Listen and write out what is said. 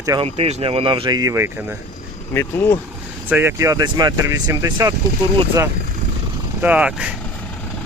Протягом тижня вона вже її викине. Мітлу. Це як я десь 1,80 м кукурудза. Так.